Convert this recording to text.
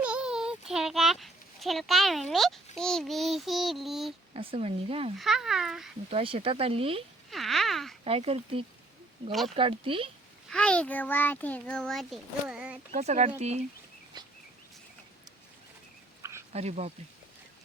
छलका छलका म्हणे ABCD. असं म्हणे का? हा. मग तू आज शेतात आली? हा. काय करती? गवत काढती? हाय गवत, हे गवत, हे गवत. कसं काढती? अरे बापरे.